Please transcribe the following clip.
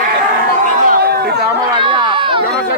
Y te vamos a balear. Yo no sé.